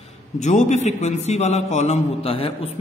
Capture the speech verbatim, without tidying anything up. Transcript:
जो भी फ्रीक्वेंसी वाला कॉलम होता है उसमें।